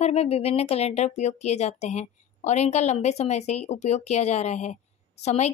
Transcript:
भर में विभिन्न कैलेंडर उपयोग किए जाते हैं और इनका लंबे समय से ही उपयोग किया जा रहा है। समय।